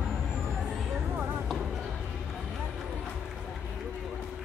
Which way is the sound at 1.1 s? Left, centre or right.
Right.